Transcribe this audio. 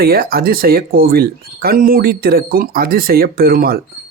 அதிசய கோவில், கண்மூடி திறக்கும் அதிசய பெருமாள்.